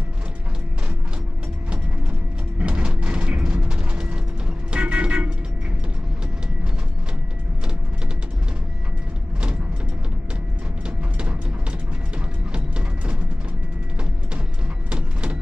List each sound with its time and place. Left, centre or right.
2.6 s mechanisms: right
4.7 s music: right
12.5 s mechanisms: right
14.9 s a sound: centre